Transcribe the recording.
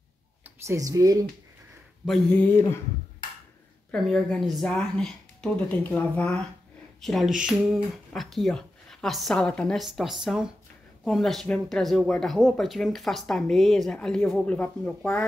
Pra vocês verem. Banheiro. Pra me organizar, né? Tudo eu tenho que lavar, tirar lixinho. Aqui, ó, a sala tá nessa situação. Como nós tivemos que trazer o guarda-roupa, tivemos que afastar a mesa. Ali eu vou levar pro meu quarto.